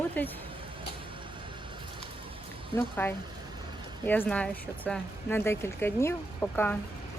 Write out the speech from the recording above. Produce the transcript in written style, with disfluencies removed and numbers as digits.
Мутить. Ну хай. Я знаю, що це на декілька днів, поки.